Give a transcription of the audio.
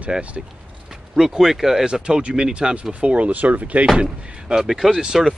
Fantastic. Real quick, as I've told you many times before on the certification, because it's certified.